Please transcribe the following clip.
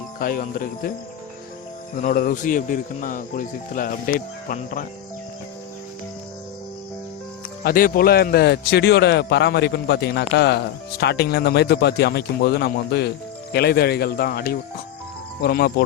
காய் வந்திருக்குது. இதனோட ருசி எப்படி இருக்குன்னு நான் கூடிய சீக்கிரத்தில் அப்டேட் பண்ணுறேன். அதே போல் இந்த செடியோட பராமரிப்புன்னு பார்த்தீங்கன்னாக்கா, ஸ்டார்டிங்கில் இந்த மேத்து பாத்தி அமைக்கும் போது நம்ம வந்து இலைதழைகள் தான் அடி உரமாக.